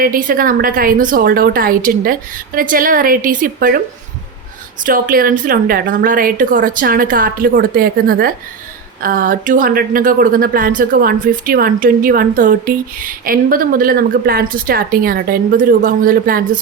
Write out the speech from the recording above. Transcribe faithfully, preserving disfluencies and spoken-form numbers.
വെറൈറ്റീസൊക്കെ നമ്മുടെ കയ്യിൽ നിന്ന് സോൾഡ് ഔട്ട് ആയിട്ടുണ്ട്. പിന്നെ ചില വെറൈറ്റീസ് ഇപ്പോഴും സ്റ്റോക്ക് ക്ലിയറൻസിലുണ്ട് കേട്ടോ. നമ്മൾ റേറ്റ് കുറച്ചാണ് കാർട്ടിൽ കൊടുത്തേക്കുന്നത്. ടു ഹൺഡ്രഡിനൊക്കെ കൊടുക്കുന്ന പ്ലാന്റ്സൊക്കെ one fifty, one twenty, one thirty, എൺപത് മുതൽ നമുക്ക് പ്ലാന്റ്സ് സ്റ്റാർട്ടിങ് ആണ് കേട്ടോ. എൺപത് രൂപ മുതൽ പ്ലാന്റ്സ്.